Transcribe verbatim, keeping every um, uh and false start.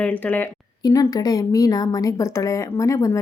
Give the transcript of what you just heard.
ಹೇಳ್ತಾಳೆ. ಇನ್ನೊಂದು ಕಡೆ ಮೀನಾ ಮನೆಗೆ ಬರ್ತಾಳೆ. ಮನೆಗೆ ಬಂದ್ಮೇಲೆ.